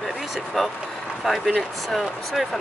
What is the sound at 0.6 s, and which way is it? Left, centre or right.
Speech, centre.